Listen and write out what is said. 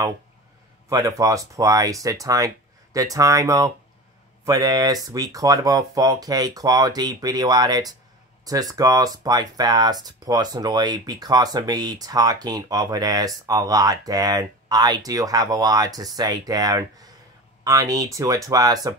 For the first place, the timer for this recordable 4K quality video edit just goes by fast personally because of me talking over this a lot then. I do have a lot to say then. I need to address a